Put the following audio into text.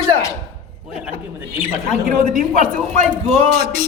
যায়? ওই হাঙ্কির মধ্যে ডিম পারছে। আঙ্কির মধ্যে ডিম পারছে। ও মাই গড, ডিম।